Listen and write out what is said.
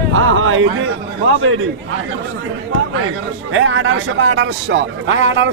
হ্যাঁ হ্যাঁ, এই যে সব এডি। 1800 1800, হ্যাঁ 1800।